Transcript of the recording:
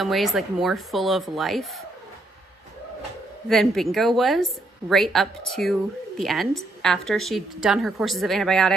Ways like more full of life than Bingo was right up to the end after she'd done her courses of antibiotics.